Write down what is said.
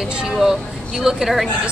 And you look at her and you just